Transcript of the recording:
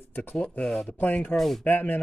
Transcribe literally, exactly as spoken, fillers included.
The, uh, the playing card with Batman.